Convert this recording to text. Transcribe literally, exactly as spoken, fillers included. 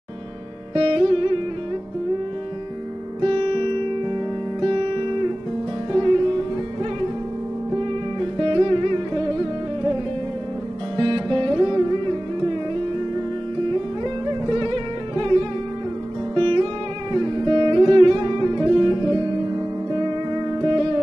(no speech)